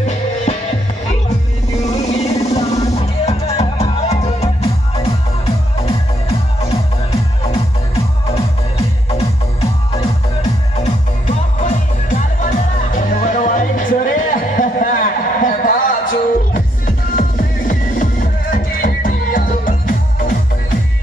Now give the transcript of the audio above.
छोरे।